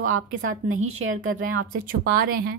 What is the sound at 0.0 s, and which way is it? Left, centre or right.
Speech, right.